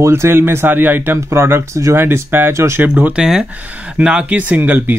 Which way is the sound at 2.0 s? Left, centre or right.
Right.